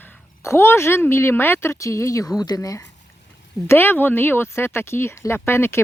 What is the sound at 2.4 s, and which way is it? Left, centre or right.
Speech, left.